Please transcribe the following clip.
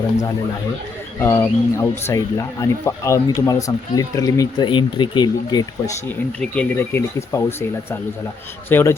झालेलं आहे आउटसाईडला. आणि मी तुम्हाला सांगतो, लिटरली मी इथं एंट्री केली, गेटपाशी एंट्री केली रे केली कीच पाऊस यायला चालू झाला. सो एवढं.